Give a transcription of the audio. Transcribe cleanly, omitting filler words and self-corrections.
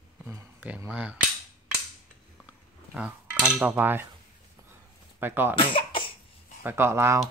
เก่งมาก เอาขั้นต่อไป ไปเกาะนี่ ไปเกาะราว